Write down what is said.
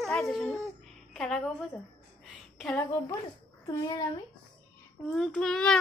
তাই তো শোনো, খেলা করবো তো, খেলা করবো তো তুমি আর আমি। তুমি।